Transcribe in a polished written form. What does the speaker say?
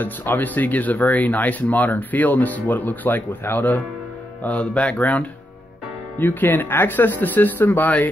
It obviously gives a very nice and modern feel, and this is what it looks like without the background. You can access the system by